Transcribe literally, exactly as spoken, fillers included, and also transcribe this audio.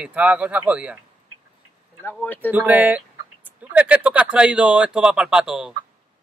Está la cosa jodida. El lago este no... ¿Tú crees, ¿Tú crees que esto que has traído, esto va para el pato?